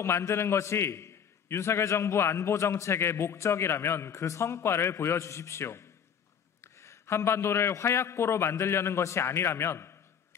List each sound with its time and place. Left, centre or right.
0.0 s a man's voice: left